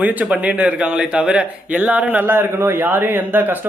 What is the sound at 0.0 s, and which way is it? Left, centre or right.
Speech, right.